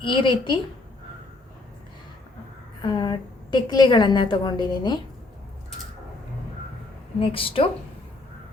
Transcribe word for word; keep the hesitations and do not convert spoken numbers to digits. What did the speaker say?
ಈ ರೀತಿ ಟಿಕ್ಲಿಗಳನ್ನು ತಗೊಂಡಿದ್ದೀನಿ. ನೆಕ್ಸ್ಟು.